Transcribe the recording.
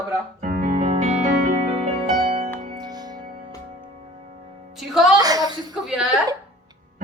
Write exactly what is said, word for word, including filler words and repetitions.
Dobra. Cicho, ona wszystko wie.